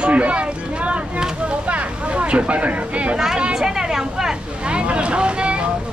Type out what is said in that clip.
水哦。9班的。来1000的两份。来，